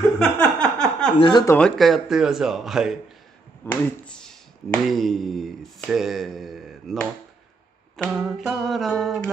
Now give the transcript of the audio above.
じゃあちょっともう一回やってみましょう。はい。もう1、2、せーの。タタラ。